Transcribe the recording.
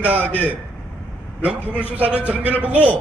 당당하게 명품을 수사하는 장면을 보고.